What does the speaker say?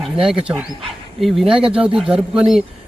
వినాయక చవితి. ఈ వినాయక చవితి జరుపుకొని